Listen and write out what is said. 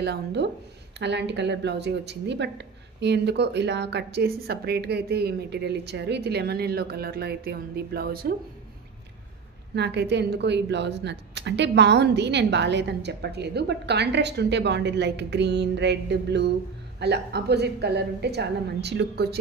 ఎలా ఉందో అలాంటి కలర్ బ్లౌజే వచ్చింది. బట్ ఎందుకో ఇలా కట్ చేసి సపరేట్గా అయితే ఈ మెటీరియల్ ఇచ్చారు. ఇది లెమన్ ఎల్లో కలర్లో అయితే ఉంది బ్లౌజు. నాకైతే ఎందుకో ఈ బ్లౌజ్ అంటే బాగుంది, నేను బాగాలేదని చెప్పట్లేదు, బట్ కాంట్రాస్ట్ ఉంటే బాగుండేది. Like green, red, blue అలా ఆపోజిట్ కలర్ ఉంటే చాలా మంచి లుక్ వచ్చేది.